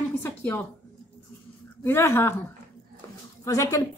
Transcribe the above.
Com isso aqui, ó. E levar. Fazer aquele.